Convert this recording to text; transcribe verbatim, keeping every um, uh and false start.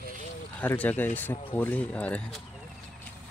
हर जगह इसमें फूल ही आ रहे हैं।